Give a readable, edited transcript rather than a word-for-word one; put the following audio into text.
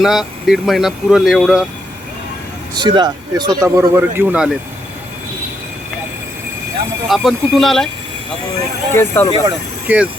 ना 1.5 महिना पुरल एवढं शिदा ते स्वतःबरोबर घेऊन आलेत. आपण कुठून आलाय? केज तालुका. केज.